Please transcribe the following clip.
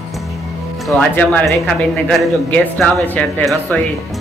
તો આજે અમારે રેખાબેનને ઘરે જો ગેસ્ટ આવે છે એટલે રસોઈ.